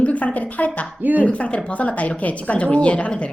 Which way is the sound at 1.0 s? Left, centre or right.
Right.